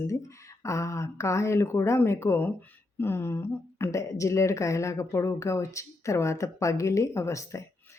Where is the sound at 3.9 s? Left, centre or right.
Left.